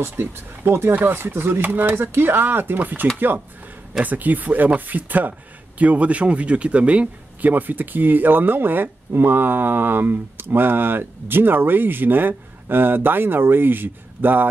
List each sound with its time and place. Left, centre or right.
0.0 s a man's voice: right
7.5 s speech: right